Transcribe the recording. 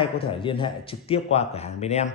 Có thể liên hệ trực tiếp qua cửa hàng bên em.